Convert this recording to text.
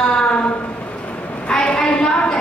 I love the